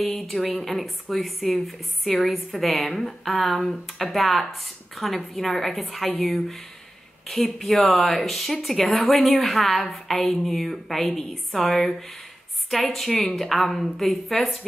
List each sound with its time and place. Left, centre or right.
0.0 s a woman's voice: centre
13.1 s a woman's voice: left
13.4 s a woman's voice: centre